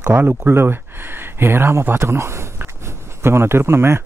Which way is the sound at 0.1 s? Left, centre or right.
Right.